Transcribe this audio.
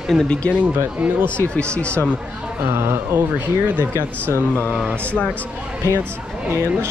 in the beginning, but we'll see if we see some over here. They've got some slacks, pants, and let's